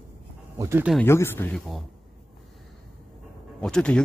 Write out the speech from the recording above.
어쩔 때는 여기서 들리고, 어쩔 때 여기.